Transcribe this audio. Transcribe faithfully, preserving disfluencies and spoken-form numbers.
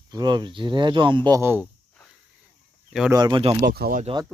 જીરે જો અંબો હોવ એવો ડોરમાં જમ્બો ખાવા જવા.